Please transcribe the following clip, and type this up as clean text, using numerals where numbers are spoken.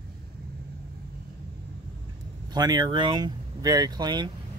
Plenty of room, very clean.